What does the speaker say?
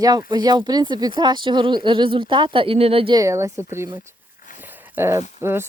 Я в принципі, кращого результату і не надіялась отримати.